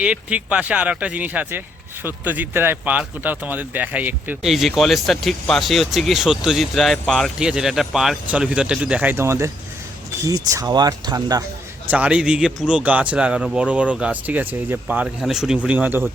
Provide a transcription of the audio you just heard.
এর ঠিক পাশে আর একটা জিনিস আছে, সত্যজিৎ রায় পার্ক, ওটাও তোমাদের দেখাই একটু। এই যে কলেজটার ঠিক পাশেই হচ্ছে কি সত্যজিৎ রায় পার্ক, ঠিক আছে? এটা একটা পার্ক, চলো ভিতরটা একটু দেখাই তোমাদের। কি ছাওয়ার ঠান্ডা, চারিদিকে পুরো গাছ লাগানো, বড় বড় গাছ, ঠিক আছে? এই যে পার্ক, এখানে শুটিং ফুটিং হয়তো হচ্ছে।